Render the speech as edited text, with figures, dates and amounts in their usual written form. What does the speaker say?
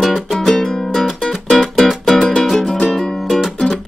(no speech)